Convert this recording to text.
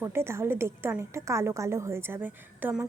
ফোটে তাহলে দেখতে অনেকটা কালো কালো হয়ে যাবে। তো আমাকে।